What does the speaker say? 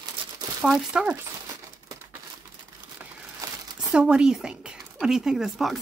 5 stars. So what do you think? What do you think of this box?